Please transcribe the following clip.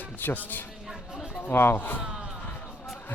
Just wow.